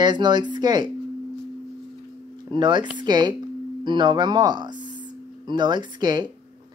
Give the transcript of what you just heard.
There's no escape. No escape, no remorse. No escape.